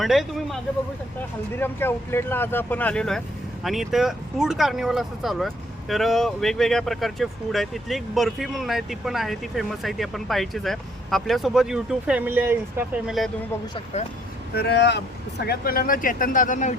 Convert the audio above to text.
मंडळी, तुम्ही मागे बघू शकता, हल्दीरामच्या आउटलेटला आज आपण आलेलो आहे आणि इथं फूड कार्निवल असं चालू आहे. तर वेगवेगळ्या प्रकारचे फूड आहेत. इथली एक बर्फी म्हणून आहे, ती पण आहे, ती फेमस आहे, ती आपण पाहायचीच आहे. आपल्यासोबत यूट्यूब फॅमिली आहे, इन्स्टा फॅमिली आहे, तुम्ही बघू शकता. तर सगळ्यात पहिल्यांदा चेतन दादांना.